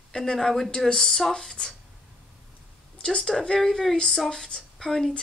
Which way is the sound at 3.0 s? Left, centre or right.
Centre.